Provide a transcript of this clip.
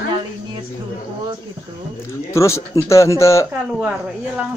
Nyalingit hungkul gitu. Terus ente Keluar we ieu langsung.